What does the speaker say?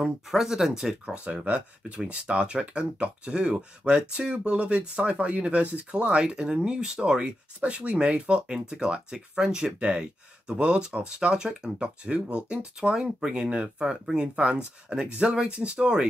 Unprecedented crossover between Star Trek and Doctor Who, where two beloved sci-fi universes collide in a new story specially made for Intergalactic Friendship Day. The worlds of Star Trek and Doctor Who will intertwine, bringing fans an exhilarating story.